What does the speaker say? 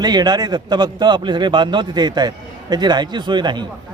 येणारे दत्तभक्त, आपले सगळे बांधव तिथे येत आहेत, त्यांची राहायची सोय नाही.